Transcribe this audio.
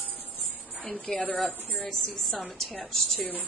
and gather up. Here I see some attached to